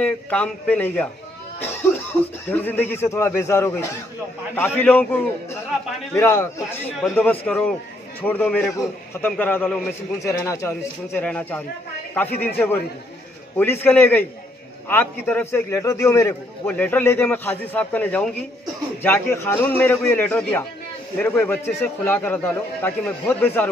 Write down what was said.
काम पे नहीं गया, घर ज़िंदगी से थोड़ा बेजार हो गई थी। काफ़ी लोगों को मेरा कुछ बंदोबस्त करो, छोड़ दो मेरे को, ख़त्म करा डालो, मैं सुकून से रहना चाह रही हूँ, सुकून से रहना चाह रही हूँ। काफ़ी दिन से बोल रही थी। पुलिस कने गई, आपकी तरफ से एक लेटर दियो मेरे को, वो लेटर लेके मैं काजी साहब कने जाऊंगी, जाके कानून मेरे को ये लेटर दिया, मेरे को ये बच्चे से खुला कर डालो ताकि मैं बहुत बेजार।